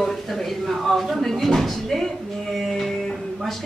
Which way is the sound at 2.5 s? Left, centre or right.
Centre.